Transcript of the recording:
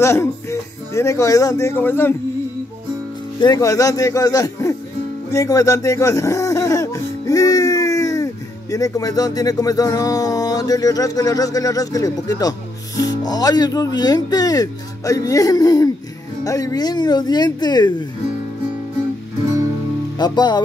Tiene comezón, tiene comezón. Tiene comezón, tiene comezón. Tiene comezón, tiene comezón. Tiene comezón, tiene comezón. No, dele, ráscale, ráscale, ráscale un poquito. ¡Ay, esos dientes! Ahí vienen. Ahí vienen los dientes. Papá.